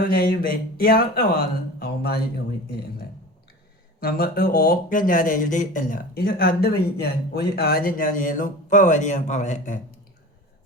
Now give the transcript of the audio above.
വ്യത്യാസമാണ് അവന്മാർ ചോദിച്ചിരിക്കുന്നത്. നമുക്ക് ഓപ്ഷൻ ഞാൻ എഴുതിയിട്ടില്ല. ഇത് കണ്ടുപിടിക്കാൻ ഒരു കാര്യം ഞാൻ എളുപ്പ വഴിയാൻ പറയട്ടെ.